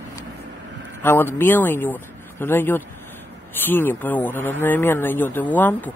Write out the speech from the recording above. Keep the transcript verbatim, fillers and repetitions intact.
А вот белый диод, туда идет синий провод, он одновременно идет и в лампу.